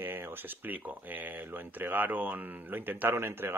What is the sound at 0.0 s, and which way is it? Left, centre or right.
Speech, right.